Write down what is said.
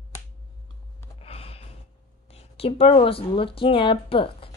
Kipper was looking at a book.